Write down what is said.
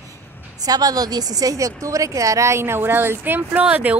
Sábado 16 de octubre quedará inaugurado el templo de